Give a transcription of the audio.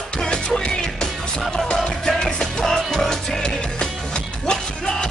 Between summer holidays and punk routine. Watch it all.